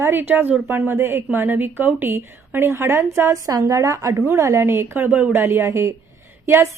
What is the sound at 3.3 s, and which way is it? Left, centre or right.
A woman's voice, right.